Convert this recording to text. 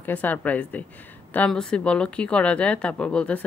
Surprise দিই। তো আমি বলছি বলো কি করা যায়। তারপর বলতেছে।